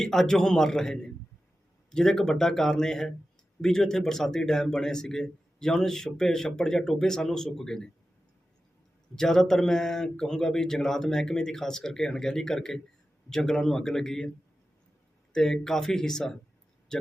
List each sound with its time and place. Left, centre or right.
0.0 s a man's voice: centre
9.1 s a man's voice: centre
15.3 s speech: centre